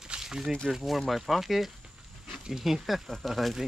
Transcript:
You think there's more in my pocket? Yeah, I think.